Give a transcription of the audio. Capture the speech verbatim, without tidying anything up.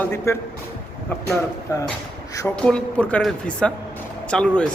মালদ্বীপের আপনার সকল প্রকারের ভিসা চালু রয়েছে।